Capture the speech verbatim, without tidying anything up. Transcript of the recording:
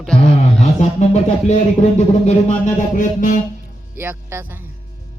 हा हा सात नंबरचा प्लेअर इकडून तिकडून गडी मारण्याचा प्रयत्न. एकटाच आहे.